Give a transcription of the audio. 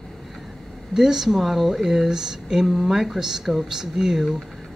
This model is a microscope's view.